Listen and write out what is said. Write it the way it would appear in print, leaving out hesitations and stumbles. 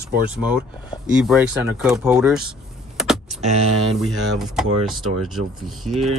Sports mode, eBrakes and our cup holders. And we have, of course, storage over here.